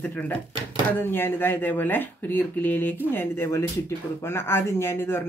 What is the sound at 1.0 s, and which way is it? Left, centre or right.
Speech, left.